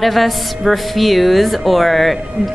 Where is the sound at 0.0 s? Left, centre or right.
Centre.